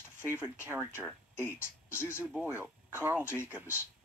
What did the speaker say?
Favorite character, 8, Zuzu Boyle, Carl Jacobs.